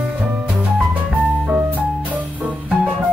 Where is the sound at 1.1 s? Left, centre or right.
Right.